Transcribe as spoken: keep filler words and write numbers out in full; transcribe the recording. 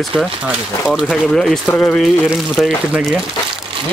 इसका है। हाँ जी सर। और दिखाएगा भैया इस तरह का भी इयरिंग्स बताइएगा कितने की है?